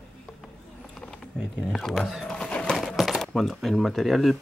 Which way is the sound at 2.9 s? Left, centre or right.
Centre.